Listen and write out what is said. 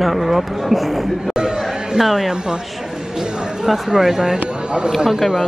Not Rob. Now I am posh. That's a rosé. Can't go wrong.